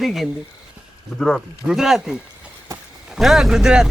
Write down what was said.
કે હિન્દી? ગુજરાતી. ગુજરાતી, હા, ગુજરાતી.